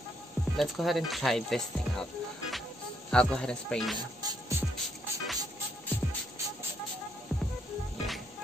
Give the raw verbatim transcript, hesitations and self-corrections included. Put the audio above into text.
Let's go ahead and try this thing out. I'll go ahead and spray na. Yeah.